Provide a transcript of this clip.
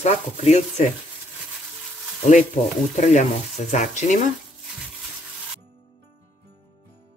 Svako krilce lepo utrljamo sa začinima.